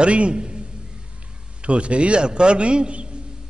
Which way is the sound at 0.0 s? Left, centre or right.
Right.